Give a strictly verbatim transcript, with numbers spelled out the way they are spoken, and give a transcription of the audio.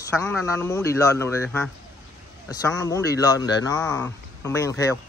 Xoắn nó, nó muốn đi lên luôn đây ha. Nó xoắn nó muốn đi lên để nó, nó men theo.